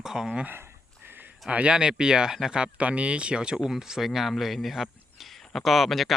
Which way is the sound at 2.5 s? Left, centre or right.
Right.